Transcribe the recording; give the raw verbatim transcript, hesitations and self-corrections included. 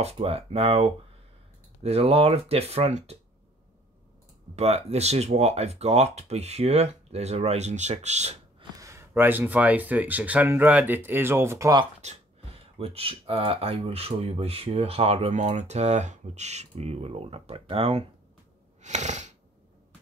Software. Now, there's a lot of different, but this is what I've got. But here, there's a Ryzen six, Ryzen five thirty-six hundred. It is overclocked, which uh, I will show you by here. Hardware monitor, which we will load up right now.